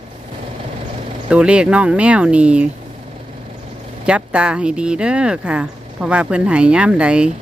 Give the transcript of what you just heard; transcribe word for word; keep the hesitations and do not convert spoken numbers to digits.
ตัวเลขน้องแมวนี่ จับตาให้ดีเด้อค่ะ เพราะว่าเพิ่นให้ย่ามใด